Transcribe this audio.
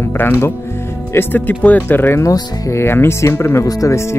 Comprando. Este tipo de terrenos, a mí siempre me gusta decir.